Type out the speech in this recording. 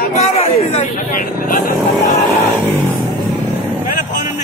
पहले।